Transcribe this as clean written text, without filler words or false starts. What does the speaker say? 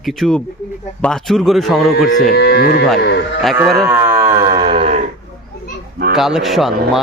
কিছু বাছুর করে সংগ্রহ করছে নূর ভাই, একেবারে কালেকশন।